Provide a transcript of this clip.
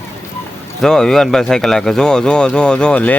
જો વિવાનભાઈ સાયકલ હાકે, જો જો જો જો લે.